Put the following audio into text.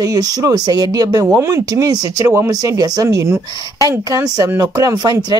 Yɛsuro sɛ yɛdeɛ bɛn wɔn ntumi nsekyere wɔn sɛ 32 ɛnka nsɛm nokorɛ mfa nkyerɛ.